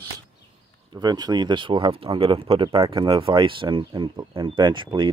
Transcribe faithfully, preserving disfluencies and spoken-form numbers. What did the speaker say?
Eventually this will have, I'm gonna put it back in the vise and, and, and bench bleed.